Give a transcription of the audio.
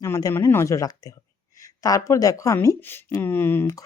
আমাদের মানে নজর রাখতে হবে। তারপর দেখো আমি।